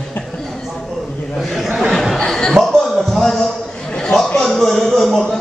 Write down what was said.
บับเบิ้ลก็ใช้ครับ บับเบิ้ลด้วยเลยด้วยหมด